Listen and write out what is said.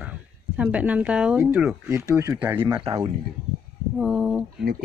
Sampai 6 tahun. Itu loh, itu sudah 5 tahun itu. Oh. Ini.